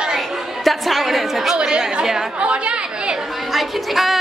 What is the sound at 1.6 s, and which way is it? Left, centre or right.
Speech, right.